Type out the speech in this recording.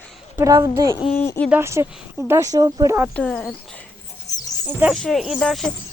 Правда, і далі оператор. І далі.